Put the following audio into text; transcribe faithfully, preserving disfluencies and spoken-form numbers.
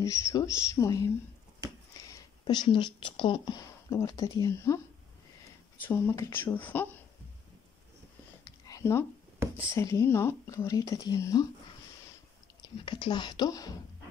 جوج. مهم باش نرتقوا الورده ديالنا. نتوما كتشوفوا حنا سالينا الوريده ديالنا كما كتلاحظوا.